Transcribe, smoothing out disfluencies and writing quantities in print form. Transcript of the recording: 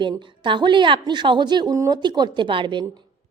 তাহলেই আপনি সহজে উন্নতি করতে পারবেন।